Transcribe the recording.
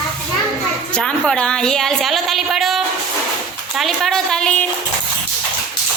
જામફળ. હા, એ હાલ. ચાલો, તાલી પાડો, તાલી પાડો, તાલી.